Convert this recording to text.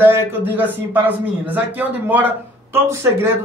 Ideia que eu digo assim para as meninas. Aqui é onde mora todo o segredo.